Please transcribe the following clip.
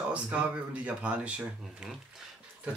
Ausgabe und die japanische.